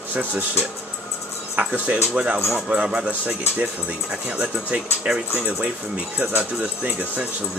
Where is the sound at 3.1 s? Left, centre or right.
Right.